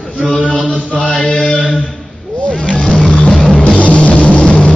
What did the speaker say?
Throw it on the fire.